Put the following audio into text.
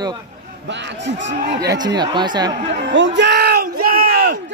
Ia chini napasa. Ong·ja, ong·ja.